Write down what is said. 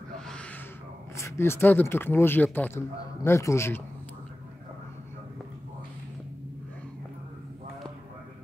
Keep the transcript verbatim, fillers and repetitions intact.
بيستخدم تكنولوجيا بتاعت النيتروجين.